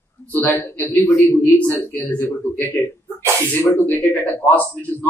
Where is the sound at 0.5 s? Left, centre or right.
Left.